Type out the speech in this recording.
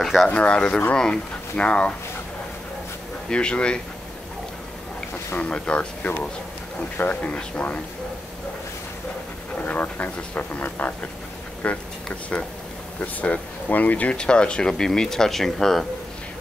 I've gotten her out of the room now. Usually, that's one of my dog's kibbles. I'm tracking this morning. I got all kinds of stuff in my pocket. Good, good sit, good sit. When we do touch, it'll be me touching her.